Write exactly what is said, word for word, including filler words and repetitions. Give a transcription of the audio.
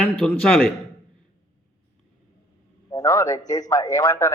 తుంచాలి. నేను రేపు చేసి మా- ఏమంటాను.